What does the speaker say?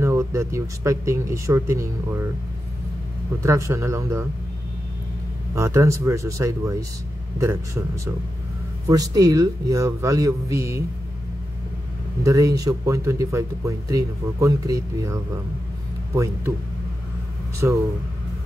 Note that you're expecting a shortening or contraction along the transverse or sidewise direction. So for steel, you have value of V in the range of 0.25 to 0.3. For concrete, we have 0.2. So